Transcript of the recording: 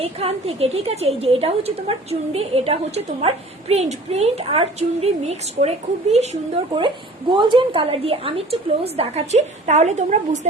এখান থেকে, ঠিক আছে? এই যে এটা হচ্ছে তোমার চুনরি, এটা হচ্ছে তোমার প্রিন্ট। প্রিন্ট আর চুনরি মিক্স করে খুবই সুন্দর করে গোল্ডেন কালার দিয়ে, আমি একটু ক্লোজ দেখাচ্ছি, তাহলে তোমরা বুঝতে।